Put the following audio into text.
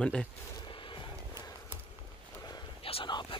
Isn't it? He has an open.